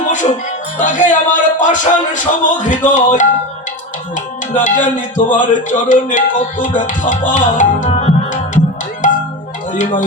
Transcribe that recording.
বসো। তাকে আমার পাষাণ সম হৃদয়, না জানি তোমার চরণে কত ব্যথা পায়। তাই নয়।